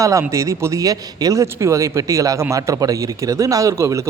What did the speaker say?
14ஆம் தேதி புதிய LHB வகை பெட்டிகளாக மாற்றப்பட இருக்கிறது. நாகர்கோவிலுக்கு.